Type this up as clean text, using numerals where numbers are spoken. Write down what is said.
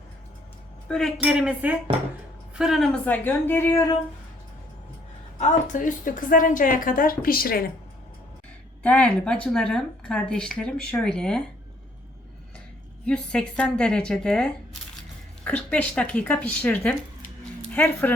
Böreklerimizi fırınımıza gönderiyorum. Altı üstü kızarıncaya kadar pişirelim. Değerli bacılarım, kardeşlerim, şöyle 180 derecede 45 dakika pişirdim. Her fırın